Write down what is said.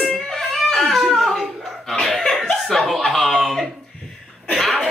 Okay, so I